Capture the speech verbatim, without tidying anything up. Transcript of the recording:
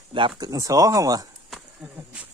Đạp số không à.